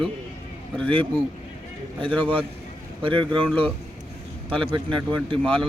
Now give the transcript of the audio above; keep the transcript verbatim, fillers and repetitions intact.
మరి రేపు హైదరాబాద్ పరేడ్ గ్రౌండ్లో తలపెట్టినటువంటి మాల.